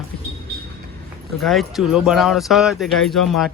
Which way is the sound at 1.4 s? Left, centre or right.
Centre.